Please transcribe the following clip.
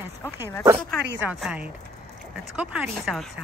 Okay, let's go potties outside. Let's go potties outside.